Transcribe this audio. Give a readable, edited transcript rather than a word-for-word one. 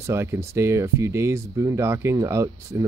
So I can stay a few days boondocking out in the